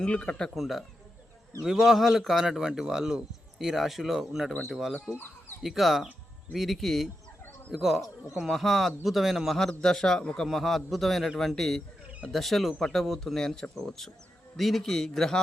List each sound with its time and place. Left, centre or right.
0.0 s speech: left
0.5 s speech: centre
5.1 s chicken: left
5.6 s speech: centre
9.6 s speech: centre
10.4 s speech: centre